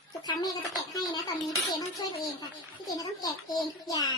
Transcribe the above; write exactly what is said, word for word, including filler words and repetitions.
ทุกครั้งแม่ก็จะแกะให้นะ ตอนนี้พี่เจนต้องช่วยตัวเองค่ะ พี่เจนจะต้องแกะเองทุกอย่าง